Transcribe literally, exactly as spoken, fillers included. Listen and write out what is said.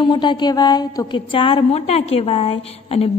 મોટા કહેવાય? તો કે ચાર મોટા કહેવાય અને.